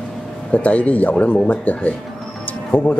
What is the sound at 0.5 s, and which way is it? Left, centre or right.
Speech, left.